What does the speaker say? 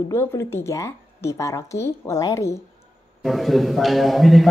2023 di Paroki Weleri. Supaya minimal.